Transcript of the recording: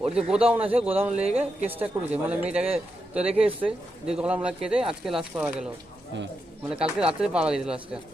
ওর যে গোদাউন আছে, গোদাউন লেগে কেসটা করেছে, মানে মেয়েটাকে তো রেখে এসছে, যে গলা মলা কেটে আজকে লাশ পাওয়া গেল, মানে কালকে রাত্রে পাওয়া গেছিল আজকে।